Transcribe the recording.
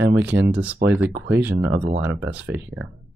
And we can display the equation of the line of best fit here.